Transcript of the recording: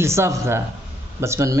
साफ था बचपन में।